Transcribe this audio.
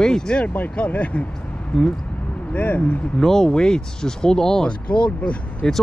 Wait. Here, my car. Here. Yeah. No, wait. Just hold on. It's cold, bro. It's